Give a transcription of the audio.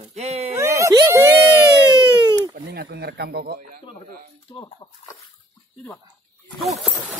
Pening aku ngerekam kok. Coba, Bang. Ini, Bang.